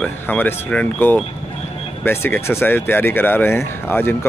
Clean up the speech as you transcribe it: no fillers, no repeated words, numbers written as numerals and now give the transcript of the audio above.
हमारे स्टूडेंट को basic exercise तैयारी करा रहे हैं। आज इनका।